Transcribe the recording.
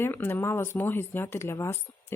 Не мала змоги зняти для вас.